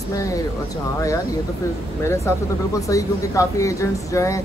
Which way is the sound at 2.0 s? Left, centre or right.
Centre.